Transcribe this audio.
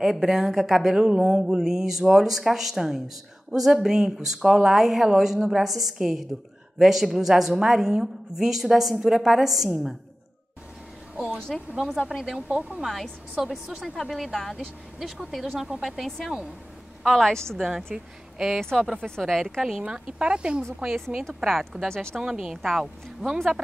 É branca, cabelo longo, liso, olhos castanhos. Usa brincos, colar e relógio no braço esquerdo. Veste blusa azul marinho, visto da cintura para cima. Hoje vamos aprender um pouco mais sobre sustentabilidades discutidos na competência 1. Olá, estudante! Sou a professora Érica Lima e para termos um conhecimento prático da gestão ambiental, vamos